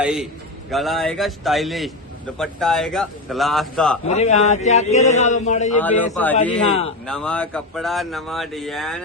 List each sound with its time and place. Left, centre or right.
0.0 s speech: centre
4.0 s a man's voice: left
5.8 s speech: centre